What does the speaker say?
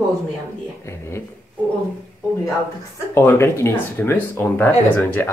Bozmayayım diye. Evet. O oluyor altı kısık. Organik inek sütümüz. Onda biraz önce.